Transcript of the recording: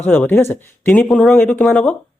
হৈ যাব, ঠিক আছে? 3 15 এইটো কিমান হ'ব?